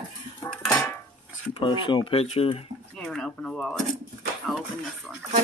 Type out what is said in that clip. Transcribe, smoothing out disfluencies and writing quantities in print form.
Some personal picture. You want to open a wallet? I'll open this one.